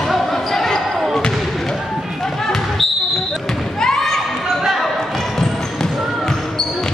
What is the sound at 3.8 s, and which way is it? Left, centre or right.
Thump, centre.